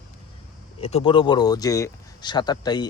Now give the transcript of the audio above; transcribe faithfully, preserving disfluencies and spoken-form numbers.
এত বড় বড় যে সাত আটটাই।